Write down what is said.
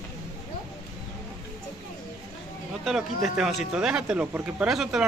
No te lo quites, Tejoncito, déjatelo, porque para eso te lo